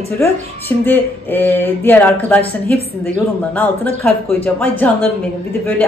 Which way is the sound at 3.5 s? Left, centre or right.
Centre.